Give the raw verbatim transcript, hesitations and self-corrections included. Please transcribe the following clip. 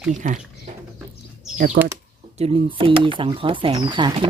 นี่ค่ะ แล้วก็จุลินทรีย์สังเคราะห์แสงค่ะที่